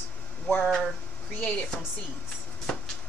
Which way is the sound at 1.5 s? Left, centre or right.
Left.